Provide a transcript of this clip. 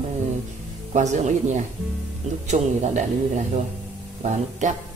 Qua giữa một ít như này, nút chung thì ta để như thế này thôi, và nút tép.